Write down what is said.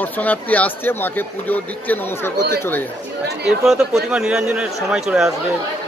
দর্শনার্থী আসছে, মাকে পুজো দিচ্ছে, নমস্কার করতে চলে যাচ্ছে। এরপরে তো প্রতিমা নিরঞ্জনের সময় চলে আসবে।